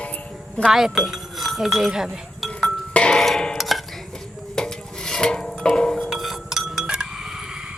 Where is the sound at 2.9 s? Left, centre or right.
Centre.